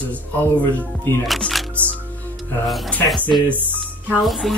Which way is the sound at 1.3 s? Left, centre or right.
Centre.